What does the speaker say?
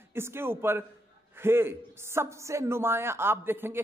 इसके ऊपर हे सबसे नुमाया आप देखेंगे।